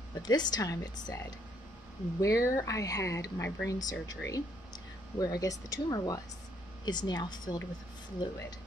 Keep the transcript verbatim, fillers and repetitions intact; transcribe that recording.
But this time it said where I had my brain surgery, where I guess the tumor was, is now filled with fluid.